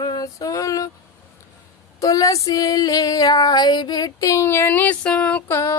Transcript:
सोनो तुलसी ले आई बिटियन सो।